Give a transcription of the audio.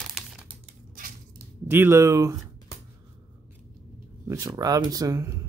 D'Lo. Mitchell Robinson.